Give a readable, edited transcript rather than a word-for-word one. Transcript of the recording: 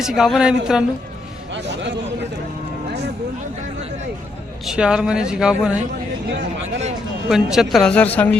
गाभण आहे मित्रांनो, 4 महिन्याची गाभण आहे. 75,000 सांगली.